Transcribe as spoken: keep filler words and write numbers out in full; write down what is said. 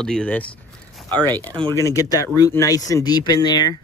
Do this. All right, and we're gonna get that root nice and deep in there.